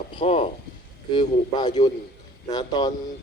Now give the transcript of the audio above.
พ่อคือหุบายุนนะตอน